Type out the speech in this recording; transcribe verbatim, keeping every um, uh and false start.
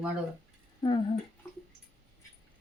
ಮಾಡೋದು. ಹಾಂ ಹಾಂ.